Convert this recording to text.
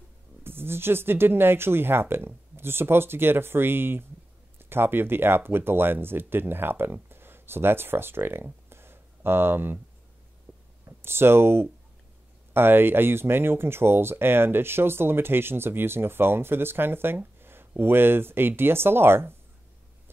It's just, it didn't actually happen. You're supposed to get a free copy of the app with the lens. It didn't happen. So that's frustrating. So I use manual controls, and it shows the limitations of using a phone for this kind of thing. With a DSLR,